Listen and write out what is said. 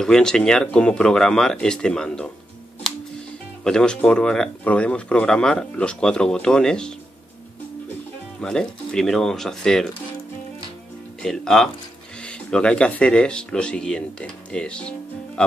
Os voy a enseñar cómo programar este mando. Podemos programar los cuatro botones, ¿vale? Primero vamos a hacer el A. Lo que hay que hacer es lo siguiente, es